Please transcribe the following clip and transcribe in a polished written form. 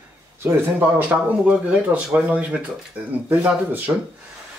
So, jetzt nehmen wir euer Stabumrührgerät, was ich vorhin noch nicht mit im Bild hatte, wisst schon.